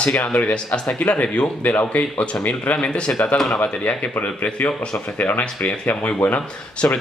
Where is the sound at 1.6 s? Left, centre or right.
Left.